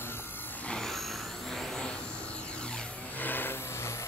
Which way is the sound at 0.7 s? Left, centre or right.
Centre.